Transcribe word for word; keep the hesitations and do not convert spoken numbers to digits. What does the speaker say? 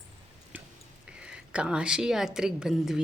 ಕಾಶಿ ಯಾತ್ರೆಗೆ ಬಂದ್ವಿ.